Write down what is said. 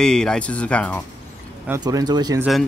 以来吃吃看哦。那昨天这位先生。